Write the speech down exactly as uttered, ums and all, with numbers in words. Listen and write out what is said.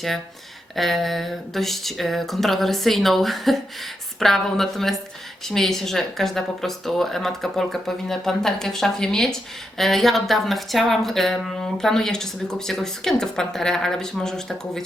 E, dość e, kontrowersyjną sprawą, natomiast śmieję się, że każda po prostu matka Polka powinna panterkę w szafie mieć. E, Ja od dawna chciałam, em, planuję jeszcze sobie kupić jakąś sukienkę w panterę, ale być może już taką, wiecie,